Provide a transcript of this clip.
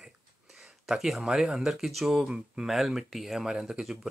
ताकि हमारे अंदर की जो मैल मिट्टी है, हमारे अंदर की जो।